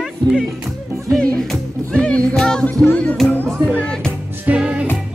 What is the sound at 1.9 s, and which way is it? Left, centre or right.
Music, centre.